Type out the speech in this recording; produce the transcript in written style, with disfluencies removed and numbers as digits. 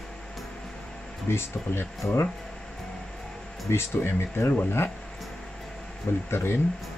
Base to collector. Base to emitter, wala. Baliktarin.